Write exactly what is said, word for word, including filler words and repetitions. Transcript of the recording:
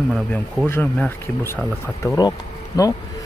Mana bu ham кожа, мягкий, bu sal qattiqroq, но.